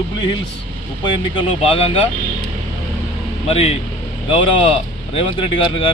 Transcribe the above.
Jubilee hills ఉప ఎన్నికల్లో భాగంగా మరి గౌరవ రేవంత్ రెడ్డి గారిని.